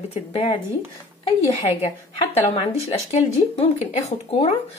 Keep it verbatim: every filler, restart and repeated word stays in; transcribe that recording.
بتتباع دي، اي حاجة. حتى لو ما عنديش الاشكال دي ممكن اخد كورة.